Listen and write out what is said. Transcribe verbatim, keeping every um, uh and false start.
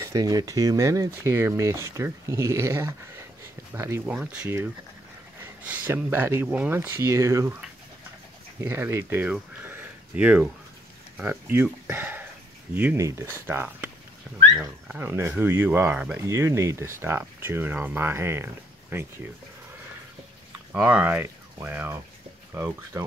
Than your two minutes here, mister. Yeah. Somebody wants you. Somebody wants you. Yeah, they do. You. Uh, you. You need to stop. I don't know. I don't know who you are, but you need to stop chewing on my hand. Thank you. All right. Well, folks, don't.